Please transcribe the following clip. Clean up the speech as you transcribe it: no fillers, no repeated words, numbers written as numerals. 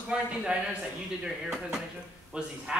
Important thing that I noticed that you did during your presentation was these.